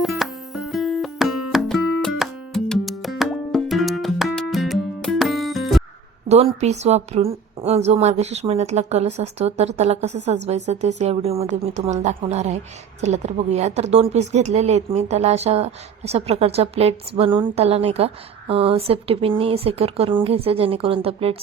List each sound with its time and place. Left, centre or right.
0.0 s music: centre
6.2 s speech: right